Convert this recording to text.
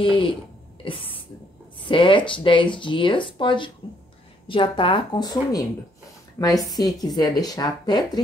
7, 10 dias pode já tá consumindo. Mas se quiser deixar até